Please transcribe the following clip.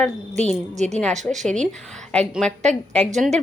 দিন যেদিন আসবে সেদিন একজনদের।